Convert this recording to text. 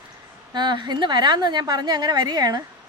ഇന്ന് വരാമെന്ന് ഞാൻ പറഞ്ഞ് അങ്ങനെ വരികയാണ്.